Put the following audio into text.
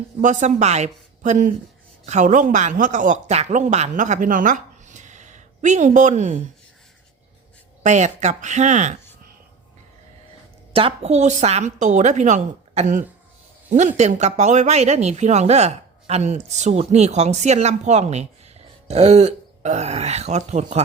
บ่สำบายเพิ่นเข้าโรงพยาบาลหัวก็ออกจากโรงพยาบาลเนาะค่ะพี่น้องเนาะ วิ่งบน 8 กับ 5 จับคู่สามตัวเด้อพี่น้อง อันเงินเต็มกระเป๋าไว้ไว้เด้อนี่พี่น้องเด้อ อันสูตรนี่ของเซียนลำพองนี่ ขอโทษขอ